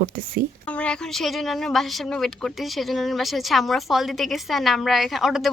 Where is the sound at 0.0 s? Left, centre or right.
Right.